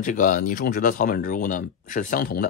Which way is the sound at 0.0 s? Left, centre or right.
Left.